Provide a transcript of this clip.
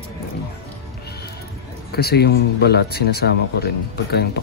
Kasi yung balat, sinasama ko rin pagka yung